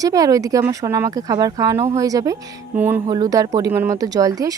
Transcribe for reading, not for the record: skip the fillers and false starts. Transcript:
যাবে, আর ওইদিকে আমার সোনামাকে খাবার খাওয়ানোও হয়ে যাবে। নুন হলুদ আর পরিমাণ মতো জল দিয়ে।